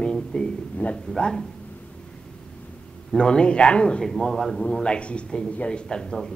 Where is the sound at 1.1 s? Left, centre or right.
Centre.